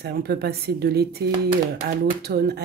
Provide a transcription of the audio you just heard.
On peut passer de l'été à l'automne, à